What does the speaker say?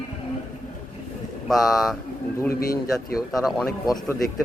বা দূরবীন জাতীয়, তারা অনেক স্পষ্ট দেখতে।